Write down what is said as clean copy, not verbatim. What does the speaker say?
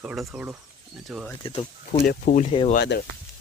થોડો થોડો. જો આજે તો ફૂલે ફૂલ હે વાદળ.